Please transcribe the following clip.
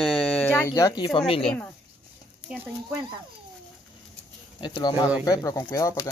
Jackie y familia. Prima. 150. Este lo vamos a romper, pero con cuidado porque